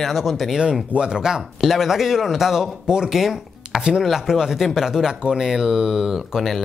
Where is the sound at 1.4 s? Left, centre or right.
Centre.